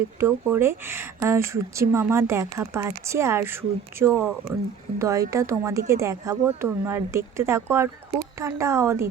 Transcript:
একটু করে সূর্যি মামা দেখা পাচ্ছি। আর সূর্য উদয়টা তোমাদেরকে দেখাবো, তোমরা দেখতে থাকো। আর খুব ঠান্ডা হাওয়া দিচ্ছে।